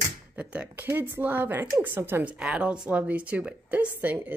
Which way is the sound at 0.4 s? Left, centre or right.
Right.